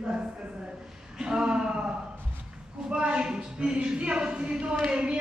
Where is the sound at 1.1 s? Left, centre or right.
Centre.